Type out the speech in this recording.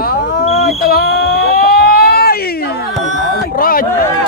ទៅហើយរច។